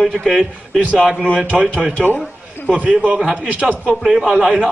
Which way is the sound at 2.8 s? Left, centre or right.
Right.